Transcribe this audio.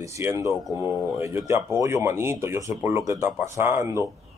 Diciendo como, yo te apoyo, manito, yo sé por lo que está pasando.